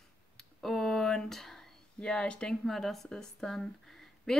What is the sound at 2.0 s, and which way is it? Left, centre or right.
Speech, left.